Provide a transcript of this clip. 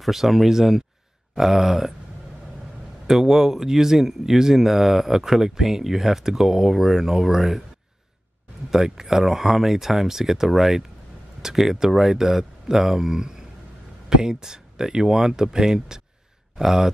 For some reason, well, using acrylic paint, you have to go over and over it, like I don't know how many times to get the right paint that you want, the paint.